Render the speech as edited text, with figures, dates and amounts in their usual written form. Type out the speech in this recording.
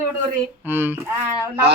చూడుర్రి.